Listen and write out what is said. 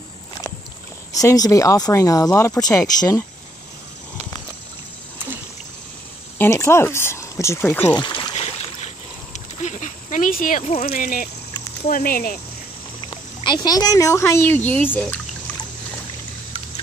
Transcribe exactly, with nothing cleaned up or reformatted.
Seems to be offering a lot of protection. And it floats, which is pretty cool. Let me see it for a minute. For a minute. I think I know how you use it.